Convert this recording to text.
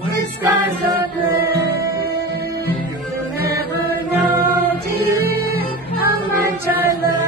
When skies are gray, you'll never know, dear, how much I love.